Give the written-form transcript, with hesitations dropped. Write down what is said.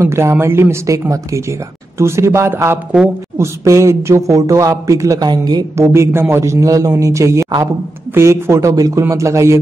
Grammarly mistake मत कीजिएगा। दूसरी बात, आपको उस पे जो फोटो आप पिक लगाएंगे वो भी एकदम ओरिजिनल होनी चाहिए। आप फेक फोटो बिल्कुल मत लगाइए।